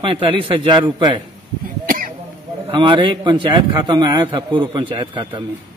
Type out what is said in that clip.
45,000 रुपए हमारे पंचायत खाता में आया था, पूर्व पंचायत खाता में।